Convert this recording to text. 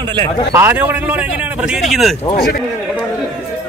ആരോപണങ്ങളോട് എങ്ങനെയാണ് പ്രതികരിക്കുന്നത്?